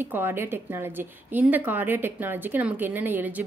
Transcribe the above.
Cardio technology. இந்த cardio டெக்னாலஜிக்கு நமக்கு என்னென்ன எலிஜிபிள்?